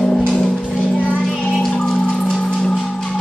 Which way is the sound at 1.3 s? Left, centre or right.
Centre.